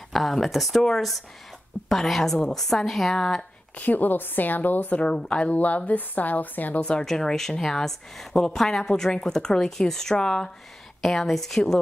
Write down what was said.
at the stores. But it has a little sun hat, cute little sandals that are, I love this style of sandals our generation has. A little pineapple drink with a curlicue straw, and these cute